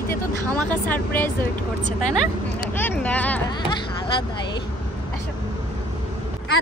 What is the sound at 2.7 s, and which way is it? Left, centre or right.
A man's voice, centre.